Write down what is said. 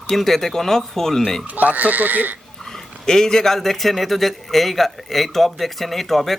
কিন্তু এতে কোনো ফুল নেই। পার্থক্য কি? এই যে গাছ দেখছেন, এতে যে এই টব দেখছেন, এই টবে